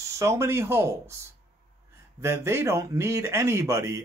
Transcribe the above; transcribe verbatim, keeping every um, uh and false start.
So many holes that they don't need anybody.